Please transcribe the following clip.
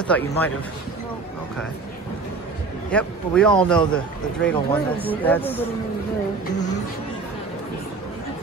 I thought you might have. No. Okay. Yep, but we all know the dreidel one. That's Everybody knows that. Mm-hmm.